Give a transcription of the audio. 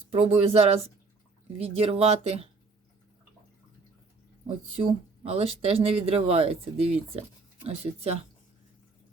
Спробую зараз відірвати оцю, але ж теж не відривається, дивіться. Ось оця.